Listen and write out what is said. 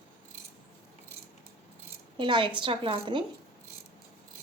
ఇలా ఎక్స్ట్రా క్లాత్ని.